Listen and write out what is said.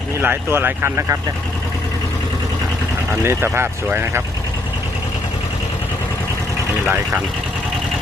มีหลายตัวหลายคันนะครับเนี่ย อันนี้สภาพสวยนะครับ มีหลายคัน